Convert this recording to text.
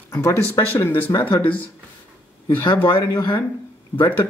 And what is special in this method is you have wire in your hand, wet the